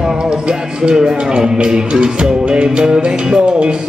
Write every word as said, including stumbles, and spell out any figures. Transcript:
Walls that surround me keep slowly moving closer.